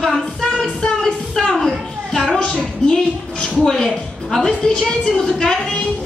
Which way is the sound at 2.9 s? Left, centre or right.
Centre.